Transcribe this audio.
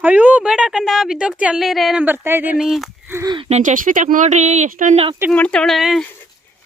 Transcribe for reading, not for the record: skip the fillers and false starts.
ಅಯ್ಯೋ ಬೇಡ ಕಂದ, ಬಿದ್ದೋಗ್ತಿ, ಅಲ್ಲೇ ಇರೇ, ನಾನು ಬರ್ತಾ ಇದ್ದೀನಿ. ನನ್ನ ಚಶ್ವಿತಾಕ್ ನೋಡ್ರಿ, ಎಷ್ಟೊಂದು ಆಕ್ಟಿಂಗ್ ಮಾಡ್ತಾವಳೆ.